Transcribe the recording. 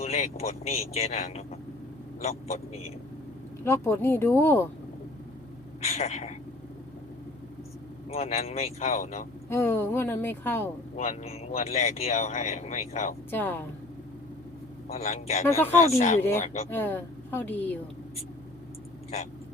เลขปลดหนี้เจ๊นางเนาะ ล็อกปลดหนี้ ล็อกปลดนี่ดู งวดนั้นไม่เข้าเนาะ เอองวดนั้นไม่เข้า งวดแรกที่เอาให้ไม่เข้า จ้า เพราะหลังจาก มันก็เข้าดีอยู่เด้ สามงวดก็ เออ เข้าดีอยู่ ครับ